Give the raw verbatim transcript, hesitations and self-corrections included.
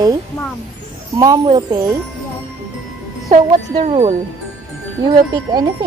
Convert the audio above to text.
Mom. Mom will pay? Yes. So what's the rule? You will pick anything.